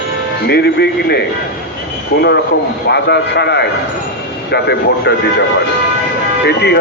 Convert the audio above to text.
নির্বিঘ্নে কোনো রকম বাধা ছাড়াই যাতে ভোটটা দিতে পারে, এটি।